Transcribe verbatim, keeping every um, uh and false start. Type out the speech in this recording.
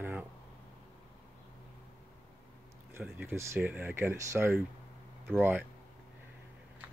Out. I don't know if you can see it there. Again, it's so bright.